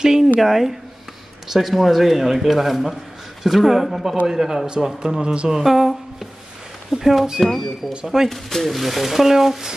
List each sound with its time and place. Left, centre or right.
0.0 s a sound: centre
0.4 s speech: centre
5.2 s a woman's voice: right
5.5 s speech: centre
7.4 s speech: centre